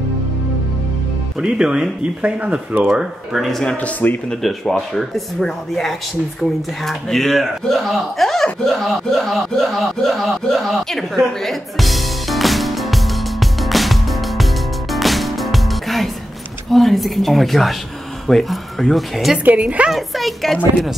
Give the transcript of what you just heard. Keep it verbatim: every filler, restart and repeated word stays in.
What are you doing? Are you playing on the floor? Brittany's gonna have to sleep in the dishwasher. This is where all the action's going to happen. Yeah. Inappropriate. Guys, hold on, it's a contraction. Oh my gosh. Wait, are you okay? Just kidding. Ha, psych, gotcha. Oh my goodness.